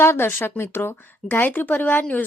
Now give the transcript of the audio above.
દર્શક મિત્રો, ગાયત્રી પરિવાર ન્યૂઝ.